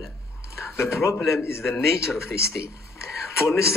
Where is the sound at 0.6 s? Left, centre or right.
Left.